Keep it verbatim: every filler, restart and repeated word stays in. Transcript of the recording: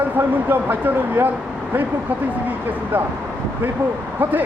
설문점 발전을 위한 테이프 커팅식이 있겠습니다. 테이프 커팅!